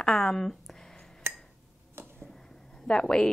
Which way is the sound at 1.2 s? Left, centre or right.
Right.